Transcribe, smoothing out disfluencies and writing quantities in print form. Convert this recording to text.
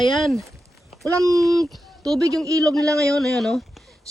Ayan. Walang tubig yung ilog nila ngayon. Ayan, oh.